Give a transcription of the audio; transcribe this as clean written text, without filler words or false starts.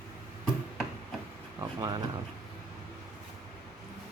ออกมานะครับ